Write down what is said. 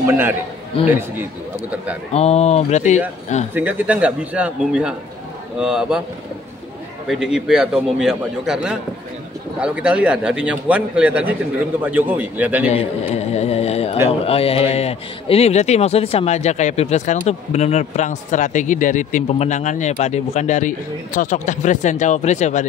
Menarik dari segi itu, aku tertarik. Oh, berarti sehingga kita nggak bisa memihak PDIP atau memihak Pak Jokowi, karena kalau kita lihat hatinya Puan kelihatannya cenderung ke Pak Jokowi, kelihatannya gitu. Ya. Oh ya. Ini berarti maksudnya sama aja kayak Pilpres sekarang tuh benar-benar perang strategi dari tim pemenangannya ya Pak Ade, bukan dari sosok capres dan cawapres ya Pak Ade.